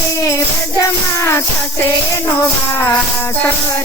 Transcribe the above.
વ્રજમાં થશે એનો વાસ.